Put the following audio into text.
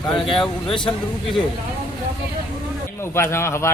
કારણ કે આ વ્યસન રૂપી છે. ઊભા છે. હવા.